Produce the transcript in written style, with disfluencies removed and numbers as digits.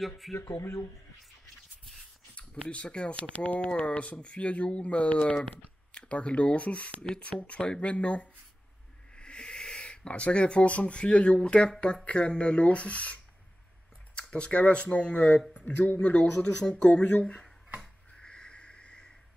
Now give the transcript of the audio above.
Fire gummihjul. Fordi så kan jeg jo så få sådan fire hjul med, der kan låses. 1, 2, 3, vent nu. Nej, så kan jeg få sådan fire hjul der, der kan låses. Der skal være sådan nogle hjul med låser, det er sådan nogle gummihjul.